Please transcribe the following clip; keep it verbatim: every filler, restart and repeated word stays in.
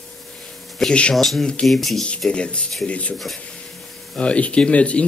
Welche Chancen geben sich denn jetzt für die Zukunft? Ich gebe mir jetzt